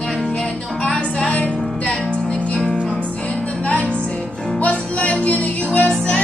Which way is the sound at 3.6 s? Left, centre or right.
Left.